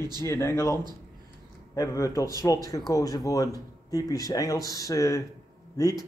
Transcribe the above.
In Engeland hebben we tot slot gekozen voor een typisch Engels lied.